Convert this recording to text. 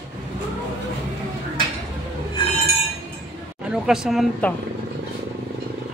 Ano ka, Samantha?